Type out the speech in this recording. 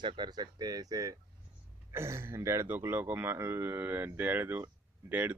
कर सकते हैं। ऐसे 1.5-2 किलो को 1.5।